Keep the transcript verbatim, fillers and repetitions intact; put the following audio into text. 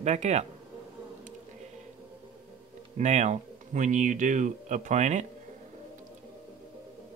Back out. Now, when you do a planet,